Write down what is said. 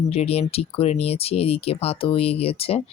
Ingredient ঠিক করে নিয়েছি। এদিকে ভাতও হয়ে গেছে।